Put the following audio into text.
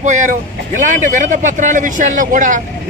పోయారు. ఇలాంటి వినతి పత్రాల విషయాల్లో కూడా.